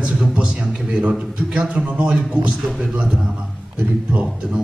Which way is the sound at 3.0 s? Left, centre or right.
Centre.